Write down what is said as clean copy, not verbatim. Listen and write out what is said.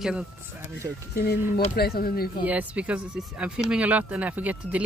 Cannot. I'm joking. You need more place on the new phone. Yes, because I'm filming a lot and I forget to delete.